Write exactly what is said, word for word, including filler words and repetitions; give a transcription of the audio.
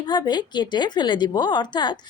এইভাবে কেটে ফেলে দিব, অর্থাৎ।